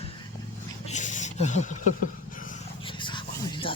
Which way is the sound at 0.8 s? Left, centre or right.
Left.